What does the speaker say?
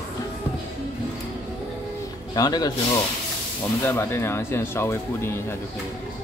然后这个时候，我们再把这两个线稍微固定一下就可以了。